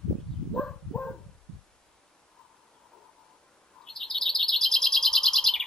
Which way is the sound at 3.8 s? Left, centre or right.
Centre.